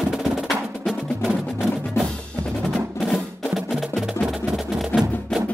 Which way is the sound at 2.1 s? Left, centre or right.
Centre.